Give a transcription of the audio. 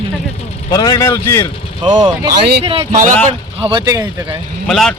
बरोबर आहे का नाही रुचिर? हो, आणि मला पण हवं ते घ्यायचं काय. मला.